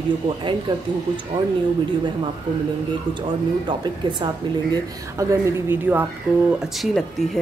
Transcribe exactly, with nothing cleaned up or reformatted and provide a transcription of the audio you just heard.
Video को and करती हूँ। कुछ और न्यू वीडियो में हम आपको मिलेंगे, कुछ और न्यू टॉपिक के साथ मिलेंगे। अगर मेरी वीडियो आपको अच्छी लगती है।